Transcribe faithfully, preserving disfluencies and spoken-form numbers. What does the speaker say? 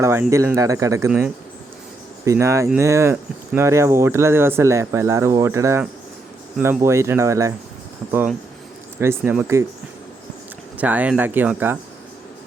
നമ്മളെ വണ്ടിയെല്ലാം അവിടെ കിടക്കുന്നത്. പിന്നെ ഇന്ന് എന്താ പറയുക, വോട്ടുള്ള ദിവസമല്ലേ, അപ്പോൾ എല്ലാവരും വോട്ടിടാൻ എല്ലാം പോയിട്ടുണ്ടാവും അല്ലേ. അപ്പോൾ ഗൈസ്, നമുക്ക് ചായ ഉണ്ടാക്കി നോക്കാം.